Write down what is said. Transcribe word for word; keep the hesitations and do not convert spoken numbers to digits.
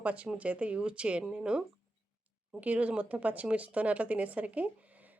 పచ్చిమిర్చి అయితే యూజ్ చేయను నేను. ఇంక ఈరోజు మొత్తం పచ్చిమిర్చితో అట్లా తినేసరికి.